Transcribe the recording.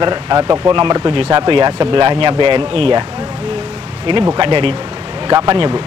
Toko nomor 71 ya, sebelahnya BNI ya. Ini buka dari kapan ya, Bu?